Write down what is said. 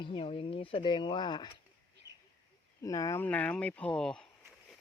เหี่ยวอย่างนี้แสดงว่า น้ำไม่พอ